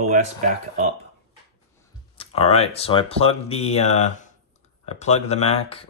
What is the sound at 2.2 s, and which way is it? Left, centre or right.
Speech, centre.